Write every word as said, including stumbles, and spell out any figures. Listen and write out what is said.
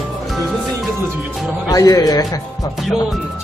그 선생님께서도 지금 유튜브를 하고 아, 예, 예. 이런.